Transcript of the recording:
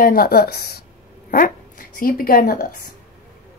Going like this, right? So you'd be going like this.